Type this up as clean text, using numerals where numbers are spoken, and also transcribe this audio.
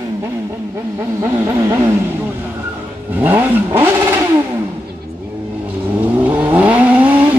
(no speech)